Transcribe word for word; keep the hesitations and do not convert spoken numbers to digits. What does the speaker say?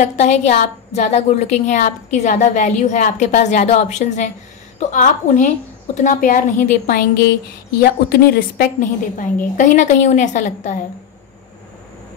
लगता है कि आप ज़्यादा गुड लुकिंग हैं, आपकी ज़्यादा वैल्यू है, आपके पास ज़्यादा ऑप्शंस हैं, तो आप उन्हें उतना प्यार नहीं दे पाएंगे या उतनी रिस्पेक्ट नहीं दे पाएंगे। कहीं ना कहीं उन्हें ऐसा लगता है।